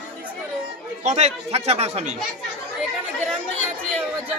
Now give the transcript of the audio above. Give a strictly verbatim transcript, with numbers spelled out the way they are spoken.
কোথায় থাকছে আপনার স্বামী? এখানে গ্রামে আছে। ও।